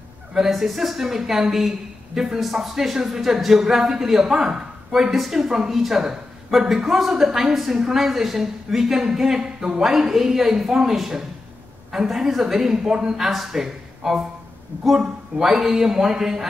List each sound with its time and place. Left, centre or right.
0.5 s a woman's voice: centre